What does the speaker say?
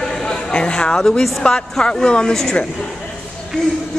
And how do we spot Cartwheel on the strip?